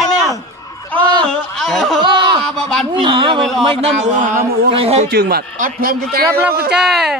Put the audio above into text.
នេះ អឺបើបានពីរ មិនណាំអូណាំអូជើងបាត់ អត់ផ្លុំកញ្ចែ ផ្លុំកញ្ចែ។